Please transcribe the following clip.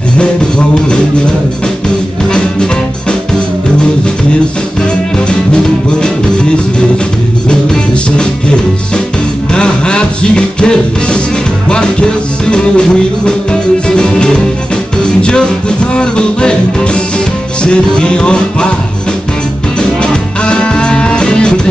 I had to fall in love. It was a kiss, but a kiss was really was such a kiss. Now how she could kiss, what kiss it was really was such a kiss. Just the thought of her lips set me on fire. I never.